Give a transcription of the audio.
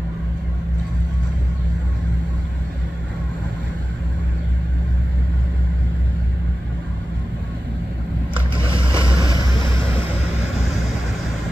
(no speech)